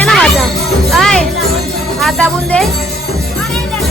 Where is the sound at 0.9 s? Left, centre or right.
Centre.